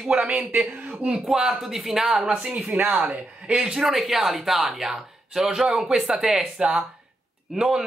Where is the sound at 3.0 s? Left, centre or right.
Centre.